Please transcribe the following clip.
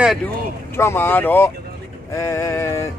အတူကြွမှာတော့အဲ။